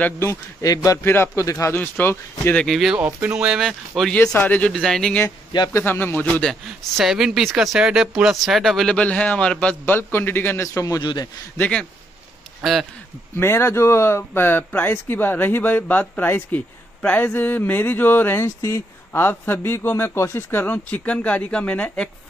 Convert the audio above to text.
रख दूं, एक बार फिर आपको दिखा दूं स्टॉक। ये देखें, ये ओपन हुए हैं और ये सारे जो डिजाइनिंग है ये आपके सामने मौजूद है। 7 पीस का सेट है, पूरा सेट अवेलेबल है हमारे पास, बल्क क्वांटिटी का स्टॉक मौजूद है। देखें मेरा जो प्राइस की बात रही बात प्राइस की, प्राइस मेरी जो रेंज थी आप सभी को मैं कोशिश कर रहा हूँ चिकनकारी का मैंने एक।